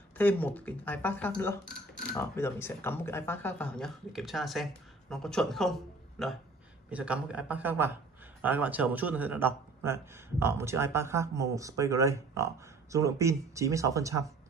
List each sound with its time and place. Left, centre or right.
0.2 s a man's voice: centre